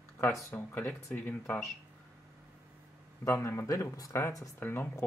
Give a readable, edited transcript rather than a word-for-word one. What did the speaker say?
Casio коллекции Vintage. Данная модель выпускается в стальном корпусе.